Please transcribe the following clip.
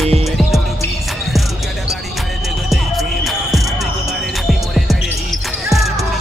Already know the reason. You got that body, got a nigga daydreaming. I think about it every morning, night and evening. The booty.